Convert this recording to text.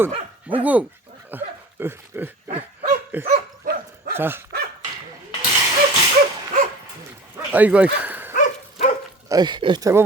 무궁. 자, 아이고, 아이고, 아이고, 잡아.